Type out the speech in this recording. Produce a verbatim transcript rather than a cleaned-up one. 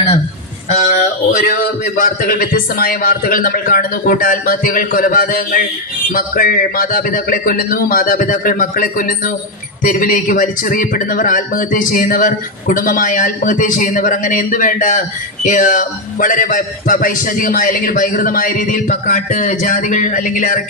ആ, ഓരോ വാർത്തകൾ, വ്യത്യസ്തമായ വാർത്തകൾ നമ്മൾ കാണുന്നു. കൂട്ടാത്മഹത്യകൾ, കൊലപാതകങ്ങൾ, മക്കൾ മാതാപിതാക്കളെ കൊല്ലുന്നു, മാതാപിതാക്കൾ മക്കളെ കൊല്ലുന്നു, തെരുവിലേക്ക് വലിച്ചെറിയപ്പെടുന്നവർ, ആത്മഹത്യ ചെയ്യുന്നവർ, കുടുംബമായി ആത്മഹത്യ ചെയ്യുന്നവർ, അങ്ങനെ എന്തു വേണ്ട, ഏ, വളരെ പ- പ- പൈശാചികമായ അല്ലെങ്കിൽ വൈകൃതമായ രീതിയിൽ പ- കാട്ട് ജാതികൾ അല്ലെങ്കിൽ.